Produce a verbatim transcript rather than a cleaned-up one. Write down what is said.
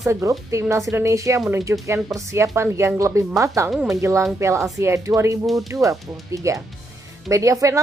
Grup, Timnas Indonesia menunjukkan persiapan yang lebih matang menjelang Piala Asia dua ribu dua puluh tiga. Media Vietnam.